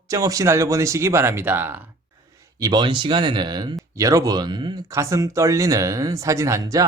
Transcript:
걱정 없이 날려보내시기 바랍니다. 이번 시간에는 여러분 가슴 떨리는 사진 한 장.